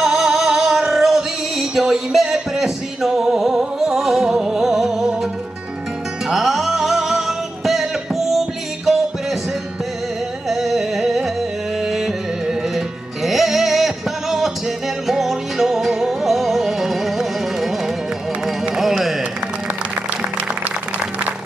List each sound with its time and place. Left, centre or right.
0.0 s music: centre
6.2 s music: centre
10.5 s music: centre
12.4 s music: centre
18.8 s a sound: centre